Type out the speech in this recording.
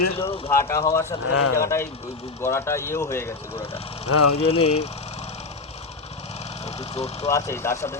ঘাটা হওয়ার সাথে সাথে জায়গাটায় গড়াটা ইয়েও হয়ে গেছে, গোড়াটা। হ্যাঁ, ওই জন্যই। একটু চোট তো আছেই, তার সাথে।